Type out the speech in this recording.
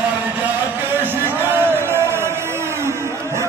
جا کے شکایت۔